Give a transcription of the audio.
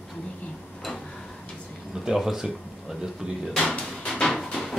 The take off first, I just put it here.